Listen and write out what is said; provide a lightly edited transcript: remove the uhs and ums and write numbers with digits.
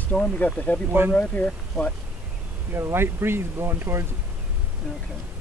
Storm, you got the heavy part right here. What? You got a light breeze blowing towards you. Okay.